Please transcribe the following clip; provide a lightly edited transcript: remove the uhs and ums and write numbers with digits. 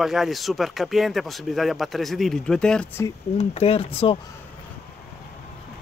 Bagagli super capiente, possibilità di abbattere sedili, 2/3, 1/3.